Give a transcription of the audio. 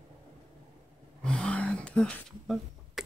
What the fuck?